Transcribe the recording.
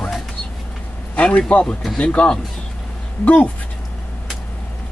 And Republicans in Congress goofed.